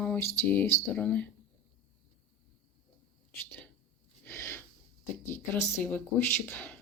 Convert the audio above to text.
Ось з цієї сторони. Бачите? Такий красивий кущик.